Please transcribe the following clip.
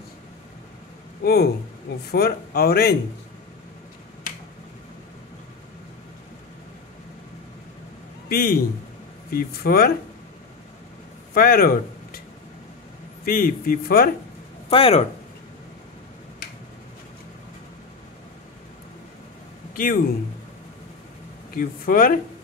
O, O for orange. P, P for parrot. P, P for parrot. Q, Q for